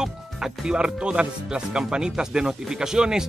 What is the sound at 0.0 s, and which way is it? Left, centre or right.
Speech, centre.